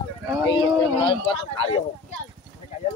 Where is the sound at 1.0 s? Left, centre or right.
Centre.